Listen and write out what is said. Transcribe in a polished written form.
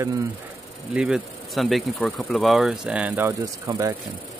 And leave it sunbaking for a couple of hours, and I'll just come back and